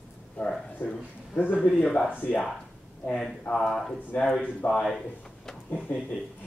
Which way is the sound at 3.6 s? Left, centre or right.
Centre.